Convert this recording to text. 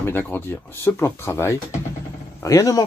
D'agrandir ce plan de travail. Rien ne manque.